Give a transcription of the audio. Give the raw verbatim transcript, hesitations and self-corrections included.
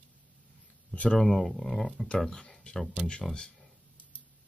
Все равно, так, все кончилось.